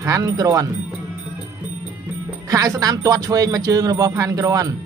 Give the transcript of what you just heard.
ផាន់ក្រាន់ខៅស្ដាំទាត់ឆ្វេងមួយជើងរបស់ផាន់ក្រាន់។